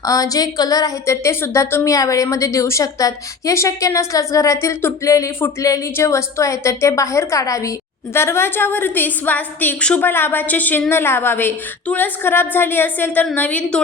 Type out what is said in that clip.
जे कलर आहे तर ते सुद्धा तुम्ही या वेळेमध्ये देऊ शकतात. हे शक्य नसल्यास घरातील तुटलेली फुटलेली जे वस्तू आहे तर ते बाहेर काढावी. दरवाजावरती स्वास्तिक, शुभ लाभाचे चिन्ह लावावे. तुळस खराब झाली असेल तर नवीन तुळस.